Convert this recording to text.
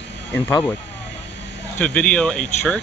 In public. To video a church?